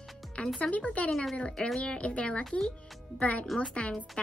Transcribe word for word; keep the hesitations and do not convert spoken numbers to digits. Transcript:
And some people get in a little earlier if they're lucky, but most times